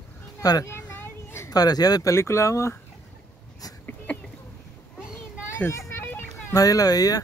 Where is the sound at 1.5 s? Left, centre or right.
Left.